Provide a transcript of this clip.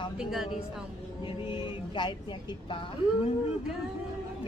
Tinggal di Istanbul. Jadi guide-nya kita.